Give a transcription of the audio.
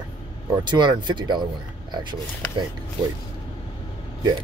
Or a $250 winner, actually, I think. Wait. Yeah,